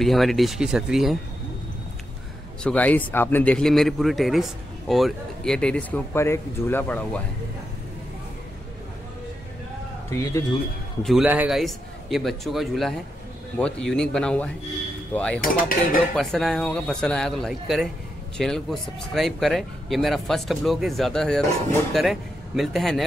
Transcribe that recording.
ये हमारी डिश की छतरी है। सो गाइस आपने देख ली मेरी पूरी टेरिस, और ये टेरिस के ऊपर एक झूला पड़ा हुआ है। तो ये जो झूला है गाइस, ये बच्चों का झूला है, बहुत यूनिक बना हुआ है। तो I hope आपको ये ब्लॉग पसंद आया होगा। पसंद आया तो लाइक करें, चैनल को सब्सक्राइब करें। ये मेरा फर्स्ट ब्लॉग है, ज़्यादा से ज़्यादा सपोर्ट करें। मिलते हैं नेक्स्ट।